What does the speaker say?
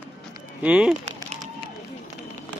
Hmm?